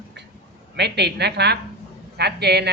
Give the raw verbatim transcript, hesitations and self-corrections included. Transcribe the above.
ไม่ติดนะครับ ชัดเจนนะ